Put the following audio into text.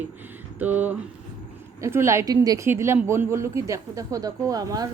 তো একটু লাইটিং দেখিয়ে দিলাম। বোন বললো কি দেখো দেখো দেখো আমার।